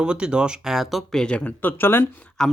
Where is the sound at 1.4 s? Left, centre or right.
Left.